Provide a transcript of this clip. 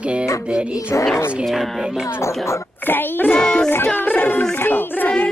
Skibidi.